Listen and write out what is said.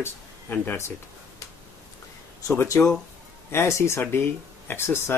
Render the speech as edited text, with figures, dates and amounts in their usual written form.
And that's it. So بچیو، ایہہ سی ساڈی ایکسرسائز۔